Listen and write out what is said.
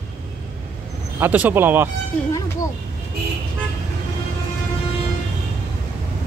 அடுத்த ஷோ போகலாம் வா. போ.